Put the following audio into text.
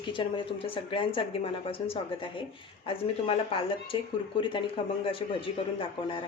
किचनमध्ये तुमचं सगळ्यांचं अगदी मनापासून स्वागत आहे. आज मी तुम्हाला पालकचे कुरकुरीत आणि खमंग असे भजी करून दाखवणार आहे.